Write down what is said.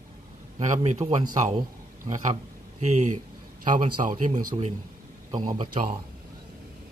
นะครับมีทุกวันเสาร์นะครับที่เช้าวันเสาร์ที่เมืองสุรินทร์ตรงอบจ.